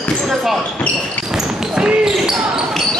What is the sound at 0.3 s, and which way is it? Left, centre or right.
Speech, centre.